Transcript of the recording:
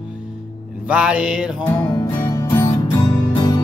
Invited home.